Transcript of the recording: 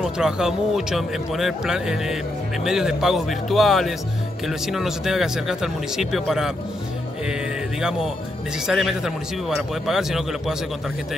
Hemos trabajado mucho en poner en medios de pagos virtuales, que el vecino no se tenga que acercar hasta el municipio para, digamos, necesariamente hasta el municipio para poder pagar, sino que lo pueda hacer con tarjeta.